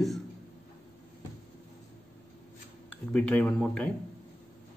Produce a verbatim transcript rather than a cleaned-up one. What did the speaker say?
Let me try one more time.